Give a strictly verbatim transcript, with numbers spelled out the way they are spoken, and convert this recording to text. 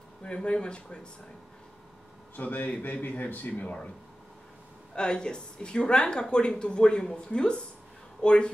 Very, very much coincide. So they, they behave similarly. Uh, yes, if you rank according to volume of news, or if